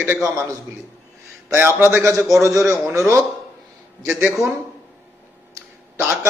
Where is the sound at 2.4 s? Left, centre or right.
Right.